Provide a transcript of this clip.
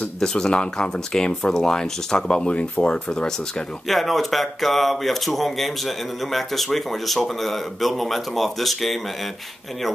This was a non-conference game for the Lions. Just talk about moving forward for the rest of the schedule. Yeah, no, it's back. We have 2 home games in the NEWMAC this week, and we're just hoping to build momentum off this game. And you know,